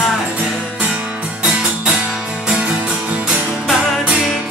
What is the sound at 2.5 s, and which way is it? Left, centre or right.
Music, centre.